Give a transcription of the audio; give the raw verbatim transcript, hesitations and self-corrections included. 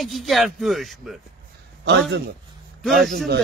Ki gəlib döyüşmür. Aydındır. Döyüşsün. Aydındır.